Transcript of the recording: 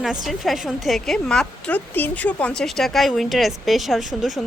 Nasrin fashion থেকে মাত্র 350 টাকায় উইন্টার স্পেশাল সুন্দর সুন্দর।